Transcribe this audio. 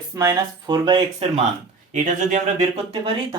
X minus 4 by x এর মান, এটা যদি আমরা বের করতে পারি।